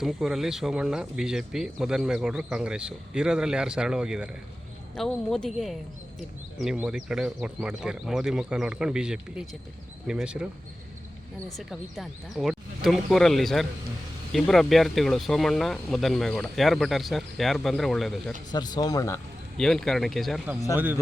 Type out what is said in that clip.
ತುಮಕೂರಲ್ಲಿ ಸೋಮಣ್ಣ ಬಿಜೆಪಿ, ಮುದ್ದಹನುಮೇಗೌಡರು ಕಾಂಗ್ರೆಸ್ಸು. ಇರೋದ್ರಲ್ಲಿ ಯಾರು ಸರಳವಾಗಿದ್ದಾರೆ? ನಾವು ಮೋದಿಗೆ. ನೀವು ಮೋದಿ ಕಡೆ ವೋಟ್ ಮಾಡ್ತೀರಾ? ಮೋದಿ ಮುಖ ನೋಡ್ಕೊಂಡು ಬಿಜೆಪಿ. ಬಿಜೆಪಿ. ನಿಮ್ಮ ಹೆಸರು? ನನ್ನ ಹೆಸರು ಕವಿತಾ ಅಂತ. ವೋಟ್ ತುಮಕೂರಲ್ಲಿ ಸರ್, ಇಬ್ಬರು ಅಭ್ಯರ್ಥಿಗಳು ಸೋಮಣ್ಣ, ಮುದ್ದಹನುಮೇಗೌಡ. ಯಾರು ಬೆಟರ್ ಸರ್? ಯಾರು ಬಂದರೆ ಒಳ್ಳೆಯದು ಸರ್? ಸರ್, ಸೋಮಣ್ಣ. ಏನು ಕಾರಣಕ್ಕೆ ಸರ್?